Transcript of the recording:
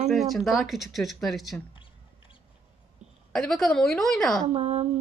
Için, daha küçük çocuklar için. Hadi bakalım oyun oyna. Tamam.